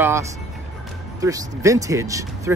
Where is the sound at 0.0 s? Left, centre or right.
Centre.